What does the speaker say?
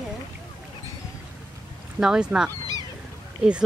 No, it's not. It's